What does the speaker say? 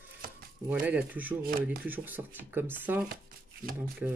Voilà, il est toujours sorti comme ça. Donc,